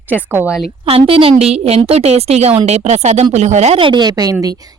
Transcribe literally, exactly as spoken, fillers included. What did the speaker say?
చేసుకోవాలి. అంతేనండి, ఎంతో టేస్టీగా ఉండే ప్రసాదం పులిహోర రెడీ అయిపోయింది.